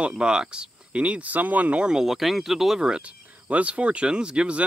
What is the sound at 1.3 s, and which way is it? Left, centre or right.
Speech, right.